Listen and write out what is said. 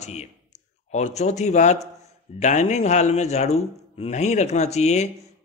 चाहिए। और चौथी बात, डाइनिंग हॉल में झाड़ू नहीं रखना चाहिए।